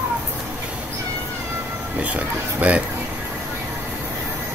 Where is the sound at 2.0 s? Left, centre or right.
Right.